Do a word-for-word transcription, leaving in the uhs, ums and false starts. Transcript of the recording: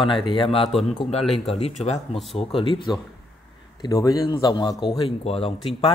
Con này thì em Tuấn cũng đã lên clip cho bác một số clip rồi. Thì đối với những dòng cấu hình của dòng ThinkPad.